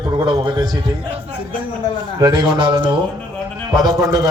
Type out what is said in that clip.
ఇప్పుడు కూడా ఒకటే సీటింగ్. రెడీగా ఉండాలి నువ్వు. 11.